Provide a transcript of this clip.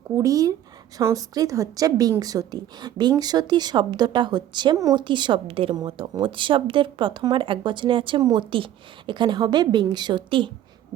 20-র সংস্কৃত হচ্ছে বিংশতি। বিংশতি শব্দটা হচ্ছে মতি শব্দের মতো। মতি শব্দের প্রথমার এক বচনে আছে মতি, এখানে হবে বিংশতি।